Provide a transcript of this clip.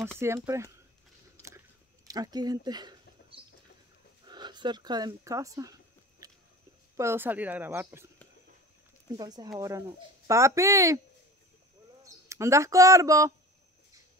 Como siempre, aquí, gente, cerca de mi casa, puedo salir a grabar, pues. Entonces ahora no. ¡Papi! ¿Andas corvo?